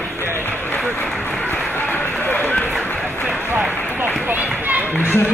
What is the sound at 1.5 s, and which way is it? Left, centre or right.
Run, left.